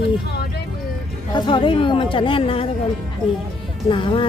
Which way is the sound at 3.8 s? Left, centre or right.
Left.